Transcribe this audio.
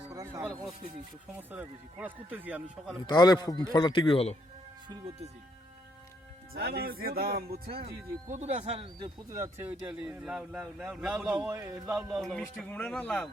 সকালে খরচ করছি, সমস্তটা বেশি খরচ করতেছি আমি সকালে। তাহলে ফলটা টিকবে ভালো। শুরু করতেছি। যে দাম বুঝছেন? জি জি, কতটা স্যার যে পচে যাচ্ছে ওইটা। লাউ লাউ লাউ। লাউ লাউ, ওই লাউ লাউ লাউ। মিষ্টি কুমড়া না লাউ?